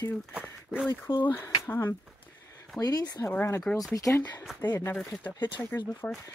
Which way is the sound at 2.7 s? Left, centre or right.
Left.